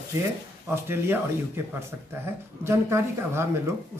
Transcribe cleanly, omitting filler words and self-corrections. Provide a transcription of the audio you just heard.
Australia और UK पढ़ सकता है। जानकारी के अभाव में लोग।